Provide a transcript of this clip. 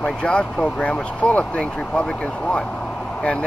My jobs program is full of things Republicans want. And